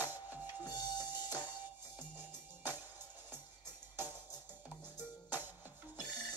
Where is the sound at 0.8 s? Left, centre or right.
Left.